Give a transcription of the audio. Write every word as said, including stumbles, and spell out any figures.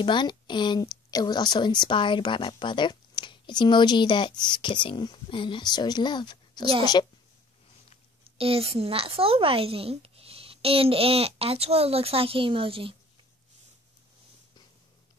Bun, and it was also inspired by my brother. It's emoji that's kissing and shows love. So yeah. Squish it. It's not slow rising, and it actually looks like an emoji.